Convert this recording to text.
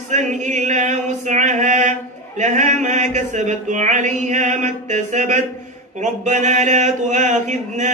إلا وسعها لها ما كسبت وعليها ما اكتسبت. ربنا لا تؤاخذنا.